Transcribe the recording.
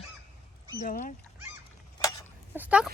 Давай. Ось так.